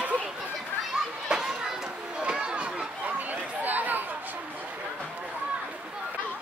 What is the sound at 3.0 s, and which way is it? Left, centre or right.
Chatter, right.